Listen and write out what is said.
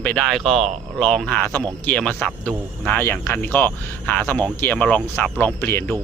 ไปได้ก็ลองหาสมองเกียร์มาสับดูนะ อย่างคันนี้ก็หาสมองเกียร์มาลองสับลองเปลี่ยนดู